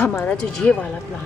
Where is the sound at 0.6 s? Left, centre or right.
Centre.